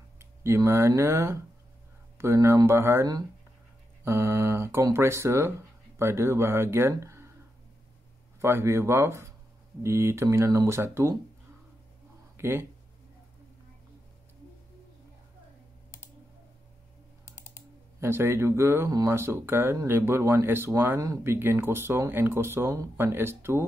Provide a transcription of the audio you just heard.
Di mana penambahan kompresor pada bahagian 5-way valve di terminal nombor 1. Okey. Dan saya juga memasukkan label 1S1 begin 0 N0 1S2.